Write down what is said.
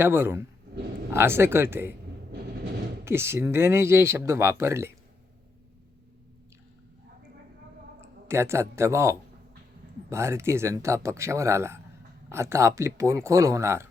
त्यावरून असं कळतंय की शिंदेने जे शब्द वापरले त्याचा दबाव भारतीय जनता पक्षावर आला. आता आपली पोलखोल होणार.